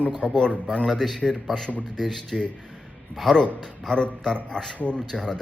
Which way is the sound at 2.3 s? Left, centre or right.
Centre.